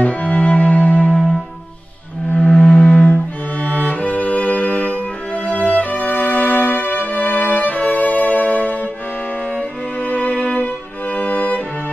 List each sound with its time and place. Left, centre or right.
0.0 s music: left
2.4 s music: centre
2.8 s cello: left
3.6 s music: left
10.0 s music: left